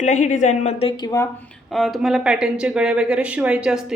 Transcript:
कुठल्याही डिझाईनमध्ये किंवा तुम्हाला पॅटर्नचे गळे वगैरे शिवायचे असतील.